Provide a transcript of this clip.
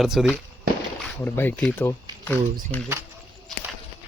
સુધી આપણે બાઇકથી, તો એવું સીન છે.